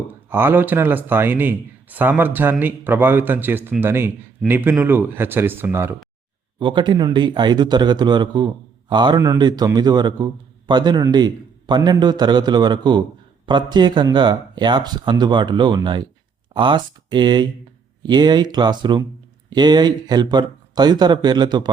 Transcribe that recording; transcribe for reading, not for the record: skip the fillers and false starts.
ఆలోచనల స్థాయిని, సామర్థ్యాన్ని ప్రభావితం చేస్తుందని నిపుణులు హెచ్చరిస్తున్నారు. 1 నుండి 5 తరగతుల వరకు, 6 నుండి 9 వరకు, 10 నుండి 12 తరగతుల వరకు ప్రత్యేకంగా యాప్స్ అందుబాటులో ఉన్నాయి. Ask AI, AI class room, AI helper తదితర పేర్లతో.